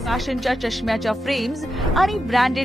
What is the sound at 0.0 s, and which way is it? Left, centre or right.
A woman's voice, centre.